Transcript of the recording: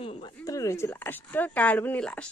म मात्र रहेछु लास्ट, कार्ड पनि लास्ट।